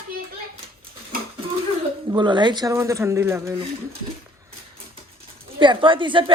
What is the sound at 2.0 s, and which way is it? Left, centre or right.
Speech, centre.